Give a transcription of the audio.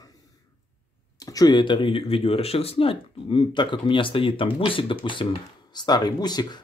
Что я это видео решил снять? Так как у меня стоит там бусик, допустим, старый бусик.